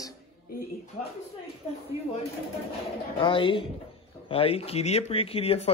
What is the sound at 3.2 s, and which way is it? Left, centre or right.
Speech, centre.